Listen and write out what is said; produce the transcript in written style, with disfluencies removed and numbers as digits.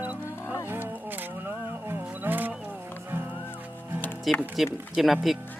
จิ้มจิ้มจิ้มน้ำพริก